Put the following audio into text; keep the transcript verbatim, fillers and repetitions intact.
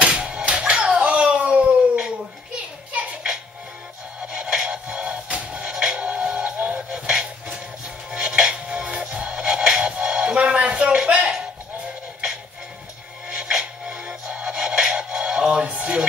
Oh! You can't even catch it. Come on, man, throw it back. Oh, you still.